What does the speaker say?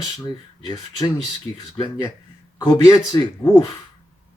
Dziewczyńskich, względnie kobiecych głów.